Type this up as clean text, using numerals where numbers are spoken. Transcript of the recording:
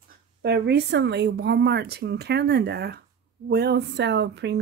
But recently, Walmart in Canada will sell